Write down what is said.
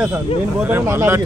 నేను పోతాను.